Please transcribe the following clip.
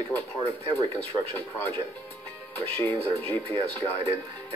Become a part of every construction project. Machines that are GPS guided.